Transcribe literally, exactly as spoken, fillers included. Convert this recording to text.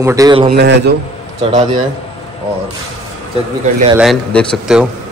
Material हमने है जो चढ़ा दिया है और चेक भी कर लिया है लाइन, देख सकते हो।